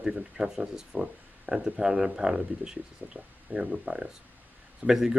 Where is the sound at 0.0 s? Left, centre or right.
Centre.